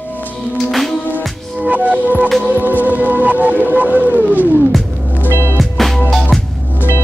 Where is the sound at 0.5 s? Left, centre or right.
Centre.